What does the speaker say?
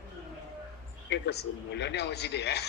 แค่กระสุนหมดแล้วเนี่ยว่าสิเด้